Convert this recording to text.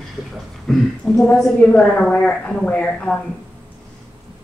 And for those of you who are unaware,